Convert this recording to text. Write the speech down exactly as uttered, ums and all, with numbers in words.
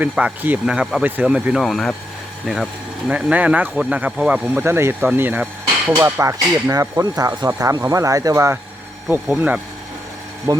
เป็นปากคีบนะครับเอาไปเสริมให้พี่น้องนะครับนี่ครับในในอนาคตนะครับ เพราะว่าผมบ่ทันได้เห็นตอนนี้นะครับ เพราะว่าปากคีบนะครับคนถาสอบถามเขามาหลายแต่ว่าพวกผมน่ะ บ่